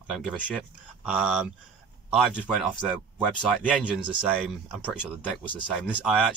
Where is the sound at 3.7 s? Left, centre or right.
Centre.